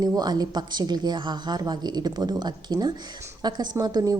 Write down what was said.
ನೀವು ಅಲ್ಲಿ ಪಕ್ಷಿಗಳಿಗೆ ಆಹಾರವಾಗಿ ಇಡ್ಬೋದು ಅಕ್ಕಿನ. ಅಕಸ್ಮಾತು ನೀವು.